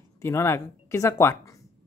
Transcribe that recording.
Thì nó là cái giác quạt.